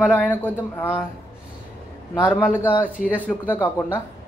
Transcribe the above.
ఆయన కొంచెం నార్మల్గా సీరియస్ లుక్తో కాకుండా.